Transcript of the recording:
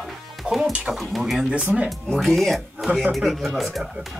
この企画無限ですね。無限やね。無限にできますから。